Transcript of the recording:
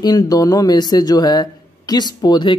इन दोनों में से जो है किस पौधे